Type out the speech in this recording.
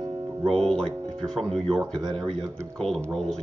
roll. Like if you're from New York or that area, they call them rolls.